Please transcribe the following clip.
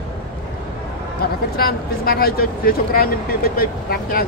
បាទអរគុណច្រើនពីសម្បត្តិហើយជាចុងក្រោយមានពាក្យពេចន៍5យ៉ាង។